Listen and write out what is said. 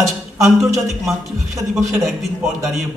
আজ আন্তর্জাতিক মাতৃভাষা দিবসের একদিন পর দাঁড়িয়ে।